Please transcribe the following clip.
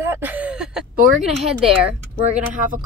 But we're gonna head there. We're gonna have a